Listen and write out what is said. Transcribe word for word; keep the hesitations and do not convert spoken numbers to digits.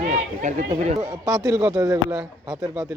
কালকে তো পাতিল কত যেগুলা ভাতের পাতিল?